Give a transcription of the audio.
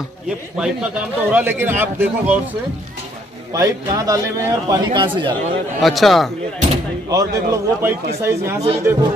ये पाइप का काम तो हो रहा है, लेकिन आप देखो गौर से, पाइप कहाँ डाले हुए हैं और पानी कहाँ से जा रहा है। अच्छा। और देख लो वो पाइप की साइज यहाँ से भी देखो।